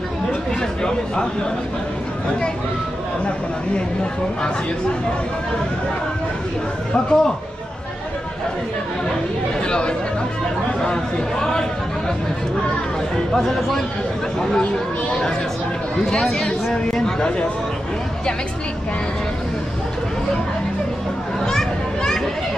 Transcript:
Una con la niña y uno solo. Así es. ¡Paco! ¿Qué lado es acá? Ah, sí. Pásale, joven. Gracias. Sí, joven, que les vaya bien. Gracias. Ya me explican.